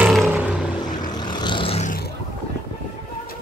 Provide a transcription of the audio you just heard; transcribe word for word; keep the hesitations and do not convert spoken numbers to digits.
(no speech)